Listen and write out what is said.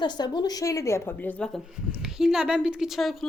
Arkadaşlar bunu şeyle de yapabiliriz. Bakın. İlla ben bitki çayı